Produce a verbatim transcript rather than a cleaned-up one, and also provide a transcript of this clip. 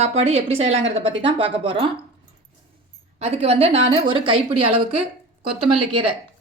சாப்பாடு எப்படி செய்யலாங்கிறத பற்றி தான் பார்க்க போகிறோம். அதுக்கு வந்து நான் ஒரு கைப்பிடி அளவுக்கு கொத்தமல்லி கீரை.